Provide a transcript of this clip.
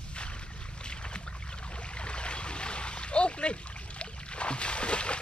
អូនេះ។